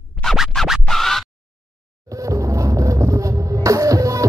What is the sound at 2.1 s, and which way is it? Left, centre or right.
Music, right.